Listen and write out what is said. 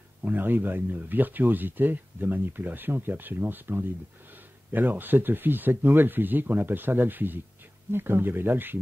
On arrive à une virtuosité de manipulation qui est absolument splendide. Et alors, cette nouvelle physique, on appelle ça l'alphysique. Comme il y avait l'alchimie.